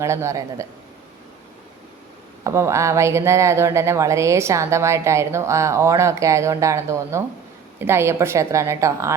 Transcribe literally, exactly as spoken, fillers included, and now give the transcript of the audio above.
എന്ന് പറയുന്നത്. അപ്പം വൈകുന്നേരം ആയതുകൊണ്ട് തന്നെ വളരെ ശാന്തമായിട്ടായിരുന്നു. ഓണമൊക്കെ ആയതുകൊണ്ടാണെന്ന് തോന്നുന്നു. ഇത് അയ്യപ്പ ക്ഷേത്രമാണ് കേട്ടോ.